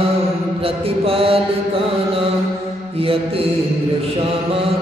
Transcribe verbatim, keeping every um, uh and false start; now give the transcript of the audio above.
प्रतिपालकानां Yatindra Shyama.